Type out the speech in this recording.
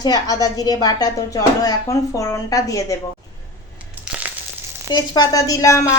আদা জিরে বাটা। তো চলো এখন ফোড়নটা দিয়ে দেব। তেজপাতা দিলাম।